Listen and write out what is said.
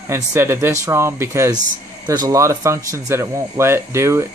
instead of this ROM, because there's a lot of functions that it won't let do it.